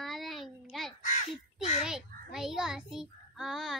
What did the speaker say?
மாதங்கள் சித்திரை, வைகாசி, ஆ.